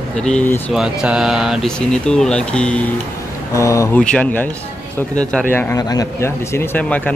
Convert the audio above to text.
Jadi cuaca di sini tuh lagi hujan guys. So kita cari yang hangat-hangat ya. Di sini saya makan.